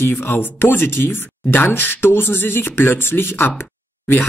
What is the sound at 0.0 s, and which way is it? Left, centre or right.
Speech, left.